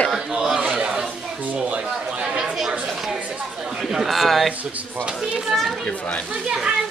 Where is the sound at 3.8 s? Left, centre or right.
Centre.